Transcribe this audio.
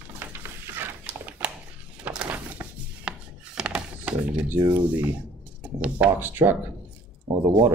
So you could do the box truck or the water.